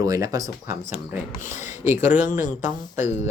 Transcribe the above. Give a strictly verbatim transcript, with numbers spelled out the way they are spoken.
รวยและประสบความสำเร็จ อีกเรื่องหนึ่งต้องเตือน